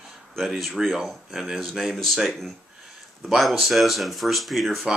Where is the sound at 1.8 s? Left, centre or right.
Centre.